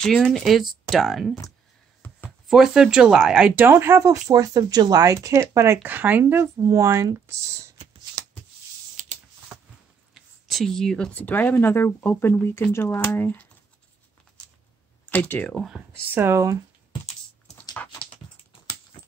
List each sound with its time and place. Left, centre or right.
0.0 s speech: centre
2.0 s chopping: left
2.4 s speech: centre
3.7 s speech: right
4.0 s speech: right
5.1 s speech: right
5.9 s speech: right
6.6 s speech: right
10.1 s a sound: centre
11.1 s speech: left
13.0 s speech: left
15.0 s speech: left
16.3 s speech: right